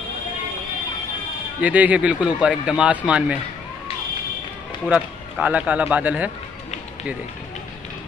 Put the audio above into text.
ये देखिए बिल्कुल ऊपर एकदम आसमान में पूरा काला काला बादल है, ये देखिए।